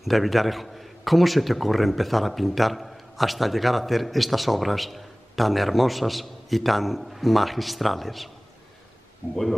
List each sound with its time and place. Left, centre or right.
0.0 s a man's voice: centre